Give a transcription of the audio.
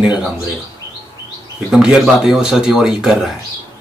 का काम करेगा। एकदम रियल बात है और सच है और ये कर रहा है।